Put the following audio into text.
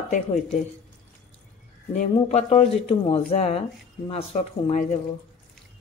পাতে সৈতে নেমু পাতৰ যিটো মজা মাছত সোমাই যাব।